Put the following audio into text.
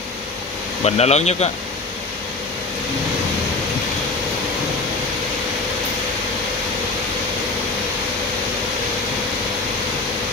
Bình nó lớn nhất á.